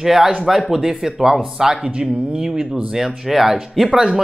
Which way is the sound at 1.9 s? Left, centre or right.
Right.